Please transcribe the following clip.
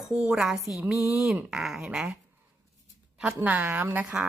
คู่ราศีมีนเห็นไหม ธาตุน้ำนะคะ